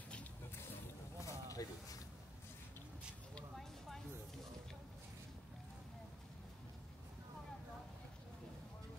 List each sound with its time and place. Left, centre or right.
1.2 s snake: left